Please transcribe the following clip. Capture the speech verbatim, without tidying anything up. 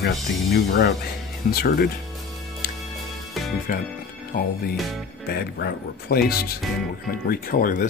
Got the new grout inserted. We've got all the bad grout replaced, and we're gonna recolor this.